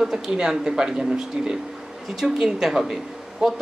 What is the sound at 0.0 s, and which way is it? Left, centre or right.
Speech, centre.